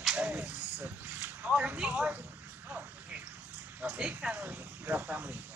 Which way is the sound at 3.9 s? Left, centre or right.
Centre.